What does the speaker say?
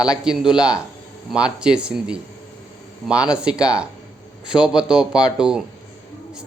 తలకిందులా మార్చేసింది. మానసిక క్షోభతో పాటు.